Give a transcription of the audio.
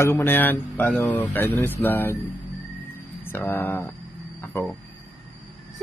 Bago mo na yan, follow kay Idol Vlog. Saka ako.